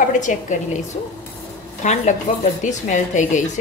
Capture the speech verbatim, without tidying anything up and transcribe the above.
આપણે ચેક કરી લઈશું. ખાંડ લગભગ બધી જ મેલ્ટ થઈ ગઈ છે.